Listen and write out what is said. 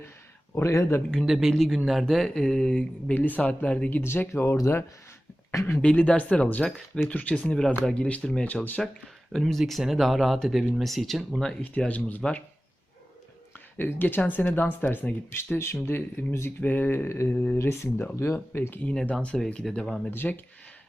Oraya da günde belli günlerde, belli saatlerde gidecek ve orada belli dersler alacak ve Türkçesini biraz daha geliştirmeye çalışacak. Önümüzdeki sene daha rahat edebilmesi için buna ihtiyacımız var. Geçen sene dans dersine gitmişti. Şimdi müzik ve resim de alıyor. Belki yine dansa belki de devam edecek.